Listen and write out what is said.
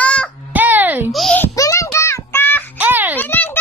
Eh. Pinangga ka! Eh. Pinangga.